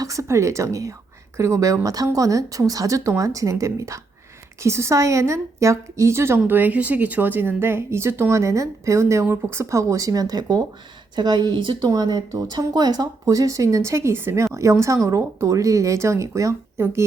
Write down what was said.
학습할 예정이에요. 그리고 매운맛 한 권은 총 4주 동안 진행됩니다. 기수 사이에는 약 2주 정도의 휴식이 주어지는데 2주 동안에는 배운 내용을 복습하고 오시면 되고, 제가 이 2주 동안에 또 참고해서 보실 수 있는 책이 있으면 영상으로 또 올릴 예정이고요. 여기.